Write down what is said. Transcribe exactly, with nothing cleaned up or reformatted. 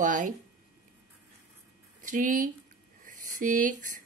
Y three six.